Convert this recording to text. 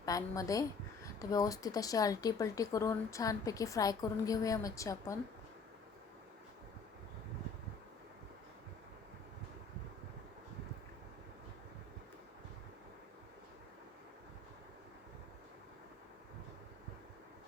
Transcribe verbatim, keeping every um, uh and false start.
पॅनमध्ये. तर व्यवस्थित अशी आलटी पलटी करून छानपैकी फ्राय करून घेऊया मच्छी आपण.